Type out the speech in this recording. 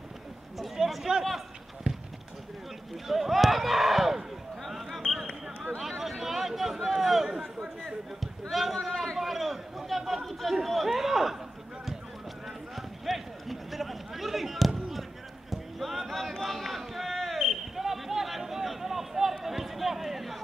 Ușor, ușor!